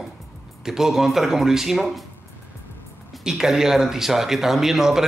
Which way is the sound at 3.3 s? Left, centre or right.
Centre.